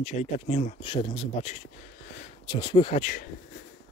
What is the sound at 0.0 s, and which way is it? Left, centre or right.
Speech, left.